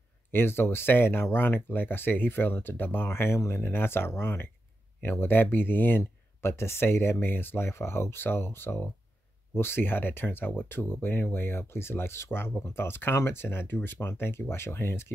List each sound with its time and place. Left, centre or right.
0.3 s speech: left